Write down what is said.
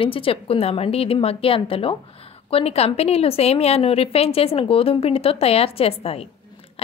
గురించి చెప్పుకుందామండి. ఇది మగ్గే అంతలో కొన్ని కంపెనీలు సేమియాను రిఫైన్ చేసిన గోధుమ పిండితో తయారు చేస్తాయి.